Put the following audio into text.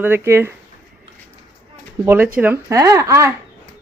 তোমাদেরকে বলেছিলাম, হ্যাঁ আয়।